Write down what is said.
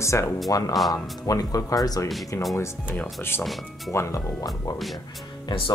Set one equip card, so you can always, you know, special summon one level 1 warrior. And so.